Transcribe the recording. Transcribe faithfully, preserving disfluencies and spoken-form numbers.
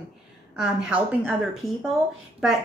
Um, helping other people, but